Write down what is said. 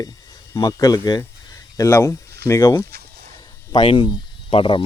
மக்களுக்கு எல்லாமும் மிகவும் பயன்படுற.